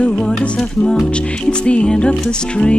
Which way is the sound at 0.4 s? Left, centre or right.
Centre.